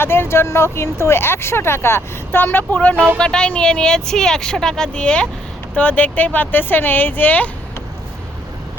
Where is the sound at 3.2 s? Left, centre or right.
Centre.